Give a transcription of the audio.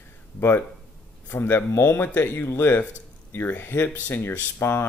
But from that moment that you lift, your hips and your spine